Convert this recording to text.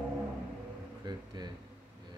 Encrypted. Yeah.